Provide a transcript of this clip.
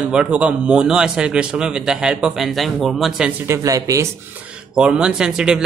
Convert होगा mono acyl glycerol में with the help of enzyme hormone sensitive lipase. Hormone sensitive।